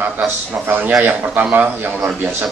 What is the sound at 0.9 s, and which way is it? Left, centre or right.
A man's voice, right.